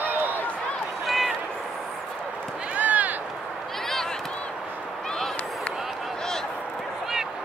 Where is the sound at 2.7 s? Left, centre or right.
Right.